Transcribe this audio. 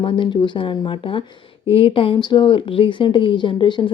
మందిని చూశాను అనమాట. ఈ టైమ్స్లో రీసెంట్గా ఈ జనరేషన్.